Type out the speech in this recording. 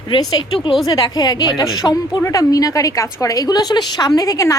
ড্রেসটা একটু ক্লোজে দেখাই আগে। এটা সম্পূর্ণটা মিনাকারি কাজ করা। এগুলো আসলে সামনে থেকে না।